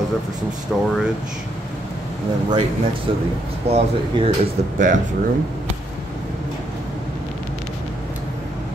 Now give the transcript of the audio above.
For some storage. And then right next to the closet here is the bathroom.